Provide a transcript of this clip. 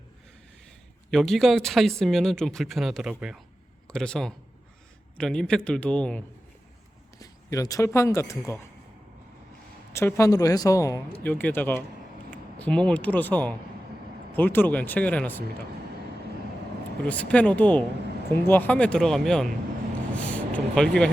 여기가 차 있으면은 좀 불편하더라고요. 그래서 이런 임팩들도 이런 철판 같은 거 철판으로 해서 여기에다가 구멍을 뚫어서 볼트로 그냥 체결해 놨습니다. 그리고 스패너도 공구함에 들어가면 좀 걸기가.